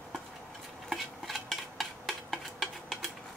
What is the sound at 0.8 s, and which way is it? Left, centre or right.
Dishes, centre.